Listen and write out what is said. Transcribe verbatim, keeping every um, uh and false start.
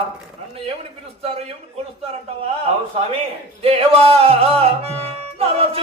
నన్ను ఏమని పిలుస్తారు, ఏమని కొలుస్తారంటావా? అవును స్వామి. దేవా.